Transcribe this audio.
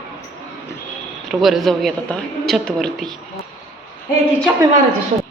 तर वर जाऊयात आता छतवरती. हे ती छापे मारायची.